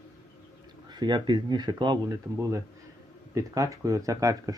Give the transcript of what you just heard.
Що я пізніше клав, вони там були під качкою. Оця качка,